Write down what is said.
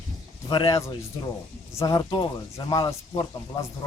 Тверезою, здоровою. Загартовувалася, займалася спортом, була здорова.